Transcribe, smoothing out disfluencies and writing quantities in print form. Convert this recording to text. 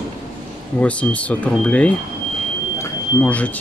80 рублей. Можете.